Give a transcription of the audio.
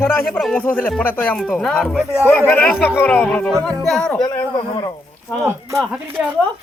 ખરા છે પણ ઓછો છે એટલે પડે તો આમ તો સારું રહે. પેલા એમ તો ખવડાવો આપણો તો. પેલા એમ તો ખવડાવો. હા, બા હકરી બે હતો.